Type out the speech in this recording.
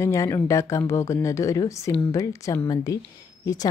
ഞാൻ ഉണ്ടാക്കാൻ പോകുന്നത് ഒരു സിമ്പിൾ ചമ്മന്തി. ഈ